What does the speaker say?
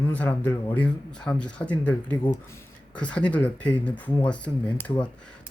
사람들, 어린 사람들 사진들, 그리고 그 사진들 옆에 있는 부모가 쓴 멘트와.